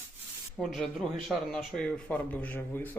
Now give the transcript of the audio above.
Отже, другий шар нашої фарби вже висох.